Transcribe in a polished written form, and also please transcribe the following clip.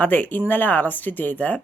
അതെ, ഇന്നലെ അറസ്റ്റ് ചെയ്ത